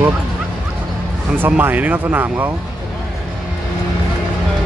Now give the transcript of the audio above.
ทันสมัยนะครับสนามเขา